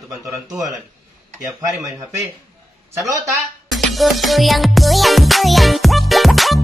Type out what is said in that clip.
Bantu orang tua lagi. Tiap hari main HP. Sarlota. Goyang, goyang, goyang.